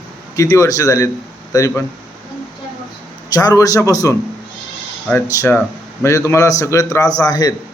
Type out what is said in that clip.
किती वर्ष झालीत तरी पण? 4 वर्षापासून. अच्छा, म्हणजे तुम्हाला सगळे त्रास आहेत.